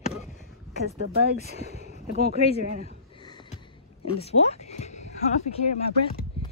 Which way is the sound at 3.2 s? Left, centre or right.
Centre.